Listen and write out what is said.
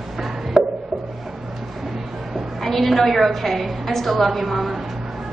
I need to know you're okay. I still love you, Mama.